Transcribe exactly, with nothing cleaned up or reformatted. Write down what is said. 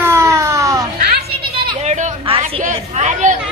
ಎರಡು.